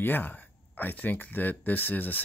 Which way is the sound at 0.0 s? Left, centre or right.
Left.